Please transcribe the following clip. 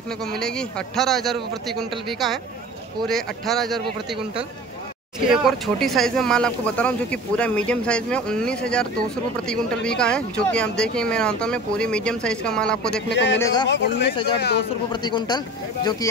देखने को मिलेगी। 18,000 रुपये प्रति क्विंटल बिका है, पूरे 18,000 रुपये प्रति क्विंटल। इसकी एक और छोटी साइज़ में माल आपको बता रहा हूँ जो कि पूरा मीडियम साइज़ में 19,200 रुपये प्रति क्विंटल बिका है, जो कि आप देखेंगे मेरे हाथों में पूरी मीडियम साइज़ का माल आपको देखने को मिलेगा 19,200 रुपये प्रति क्विंटल, जो कि।